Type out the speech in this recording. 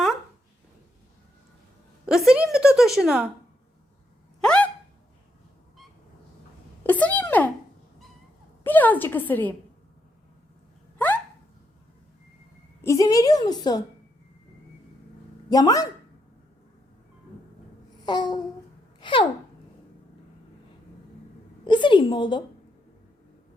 Isırayım mı Totoş'unu? Ha? Isırayım mı? Birazcık ısırayım. Ha? İzin veriyor musun? Yaman? Hav. Isırayım mı oğlum?